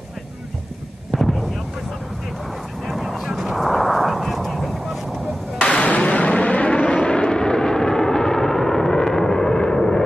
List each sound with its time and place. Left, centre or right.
1.1 s artillery fire: centre
2.9 s vehicle: centre
3.2 s a sound: centre
5.6 s artillery fire: left
6.9 s vehicle: left